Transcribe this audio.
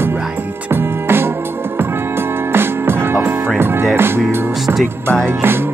Right. A friend that will stick by you.